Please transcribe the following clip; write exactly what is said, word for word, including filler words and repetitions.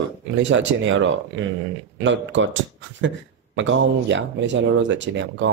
မလေးရှားအခြေအနေကတော့ not good မကောင်းဘူးဗျာ။မလေးရှားလောလောဆယ်အခြေအနေကမကောင်း။